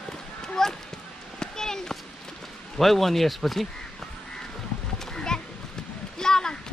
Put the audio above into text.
Why 1 years पछि? ल ल।